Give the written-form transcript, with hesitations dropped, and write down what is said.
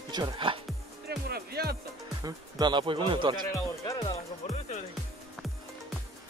Picioare, hai. Tremură viața. Da, înapoi cum ne întoarce? La urcare, dar la coborâre se vede.